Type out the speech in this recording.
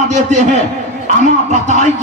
देते हैं। अमा बताइए।